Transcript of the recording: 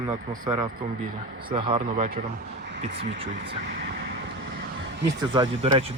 Атмосфера автомобіля. Все гарно вечором підсвічується. Місце ззаді, до речі,